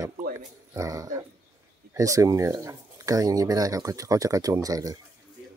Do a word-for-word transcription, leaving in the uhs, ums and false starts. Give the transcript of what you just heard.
อ่า ให้ซึมเนี่ยใกล้อย่างนี้ไม่ได้ครับเขาจะกระโจนใส่เลย